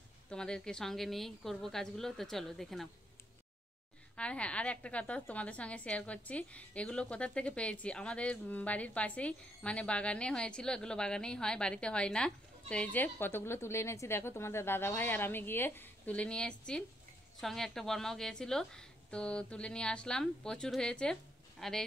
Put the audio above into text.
তোমাদেরকে সঙ্গে নিয়েই করব কাজগুলো। তো চলো দেখে নাও। আর হ্যাঁ, আর একটা কথা তোমাদের সঙ্গে শেয়ার করছি, এগুলো কোথা থেকে পেয়েছি? আমাদের বাড়ির পাশেই মানে বাগানে হয়েছিল, এগুলো বাগানেই হয়, বাড়িতে হয় না। তো এই যে কতগুলো তুলে এনেছি দেখো, তোমাদের দাদা ভাই আর আমি গিয়ে তুলে নিয়ে এসেছি, সঙ্গে একটা বর্মাও গিয়েছিল, তো তুলে নিয়ে আসলাম, প্রচুর হয়েছে। আর এই